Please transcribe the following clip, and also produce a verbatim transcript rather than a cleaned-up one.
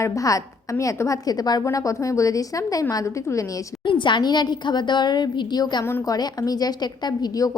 আর ভাত, আমি এত ভাত খেতে পারবো না প্রথমে বলে দিয়েছিলাম, তাই মা দুটি তুলে নিয়েছিল। আমি জানি না ঠিক খাবার দাবারের ভিডিও কেমন করে, আমি জাস্ট একটা ভিডিও।